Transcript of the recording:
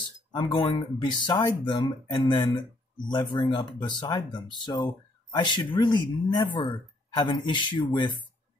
I'm going beside them and then levering up beside them. So I should really never have an issue with